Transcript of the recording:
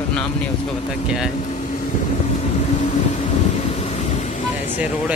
नाम नहीं है उसका पता क्या है। ऐसे रोड।